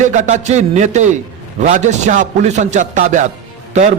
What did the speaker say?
गटाचे नेते राजेश शहा पोलिसांच्या ताब्यात. तर.